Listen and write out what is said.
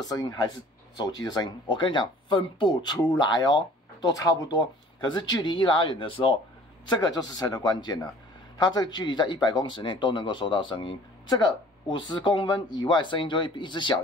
声音还是手机的声音，我跟你讲分不出来哦，都差不多。可是距离一拉远的时候，这个就是成了关键了。它这个距离在100公尺内都能够收到声音，这个50公分以外声音就会一直小。